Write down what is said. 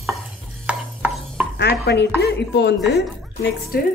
Add பண்ணிவிட்டு இப்போ வந்து நெக்ஸ்ட்டு.